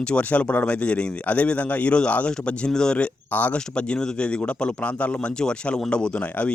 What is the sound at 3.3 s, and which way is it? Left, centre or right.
Speech, left.